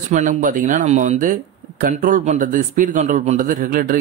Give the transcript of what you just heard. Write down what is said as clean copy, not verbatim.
அட்ஜஸ்ட்மெண்ட்னு பார்த்தீங்கன்னா நம்ம வந்து கண்ட்ரோல் பண்ணுறது, ஸ்பீட் கண்ட்ரோல் பண்ணுறது ரெகுலேட்டர்.